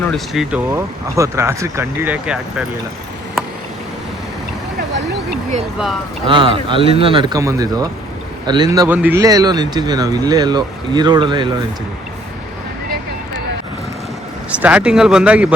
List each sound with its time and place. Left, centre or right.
0.0 s speech: centre
6.2 s speech: centre
14.5 s speech: centre